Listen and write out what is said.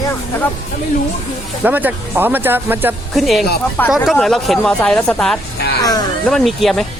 แล้วก็ แล้วมันจะอ๋อมันจะขึ้นเอง ก็เหมือนเราเข็นมอไซค์แล้วสตาร์ท ใช่ แล้วมันมีเกียร์ไหม